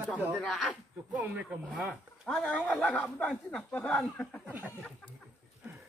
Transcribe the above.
Cukup me kama. Ana ang la ka mutang chi nak pakan.